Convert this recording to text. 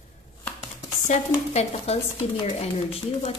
Seven of Pentacles, give me your energy. What